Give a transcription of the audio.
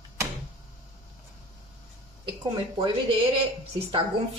E come puoi vedere si sta gonfiando.